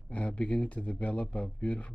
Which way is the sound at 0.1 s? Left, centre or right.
Left.